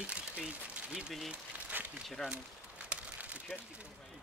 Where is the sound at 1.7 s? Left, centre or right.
Right.